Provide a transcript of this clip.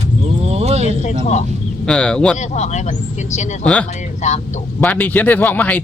โอ้ย เขียนใส่ท้อง เออ งวด เขียนใส่ท้องอะไรบัดนี้ เขียนใส่ท้องมาได้สามตัว บาดนี้เขียนใส่ท้องมาให้